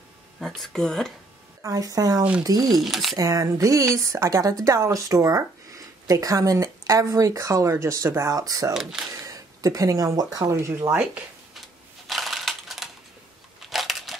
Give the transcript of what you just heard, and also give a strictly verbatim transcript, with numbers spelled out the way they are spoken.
That's good. I found these, and these I got at the dollar store. They come in every color just about, so depending on what colors you like.